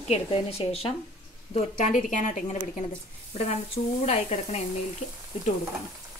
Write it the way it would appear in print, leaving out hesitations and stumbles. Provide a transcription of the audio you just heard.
എടുത്തതിന് ശേഷം ഇത് ഒറ്റാണ്ടിരിക്കാനായിട്ട് ഇങ്ങനെ പിടിക്കണത്. ഇവിടെ നല്ല ചൂടായി കിടക്കുന്ന എണ്ണയിലേക്ക് ഇട്ട് കൊടുക്കണം.